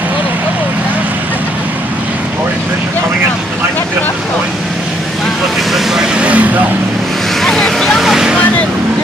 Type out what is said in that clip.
Lori Fisher coming into tonight's fifth point. She's looking good right herself. I hear she almost wanted.